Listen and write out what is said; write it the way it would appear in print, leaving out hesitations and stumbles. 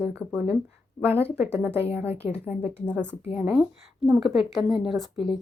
പോലും വളരെ പെട്ടെന്ന് തയ്യാറാക്കിയെടുക്കാൻ പറ്റുന്ന റെസിപ്പിയാണ്. നമുക്ക് പെട്ടെന്ന് തന്നെ റെസിപ്പിയിലേക്ക്.